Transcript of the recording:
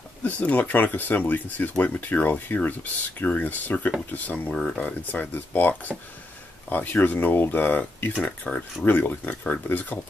This is an electronic assembly. You can see this white material here is obscuring a circuit which is somewhere inside this box. Here's an old Ethernet card, a really old Ethernet card, but there's a couple